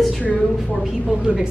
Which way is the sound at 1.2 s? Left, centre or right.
Centre.